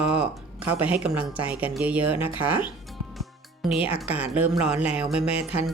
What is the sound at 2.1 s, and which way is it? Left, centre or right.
Speech, centre.